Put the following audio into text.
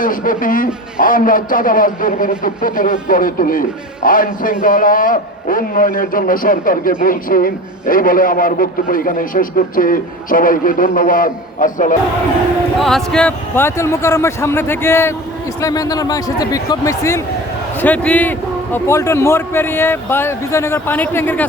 দেশব্যাপী আমরা চাঁদাবাজদের বিরুদ্ধে প্রতিরোধ গড়ে তুলি, আইন শৃঙ্খলা উন্নয়নের জন্য সরকারকে বলছি। এই বলে আমার বক্তব্য এখানে শেষ করছি। সবাইকে ধন্যবাদ। আসসালাম। আজকে বায়তুল মোকাররমের সামনে থেকে ইসলামী আন্দোলন বাংলাদেশের যে বিক্ষোভ মিছিল, সেটি পল্টন মোড় পেরিয়ে বিজয়নগর পানির ট্যাঙ্কের কাছ।